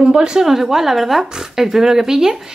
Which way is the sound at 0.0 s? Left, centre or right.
Right.